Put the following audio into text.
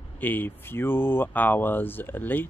A few hours later.